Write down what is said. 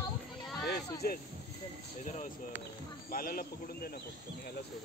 ए सुजल, हे जरा बालाला पकडून दे ना फक्त, मी ह्याला सोड.